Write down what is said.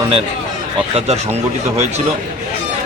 ধরনের অত্যাচার সংগঠিত হয়েছিল।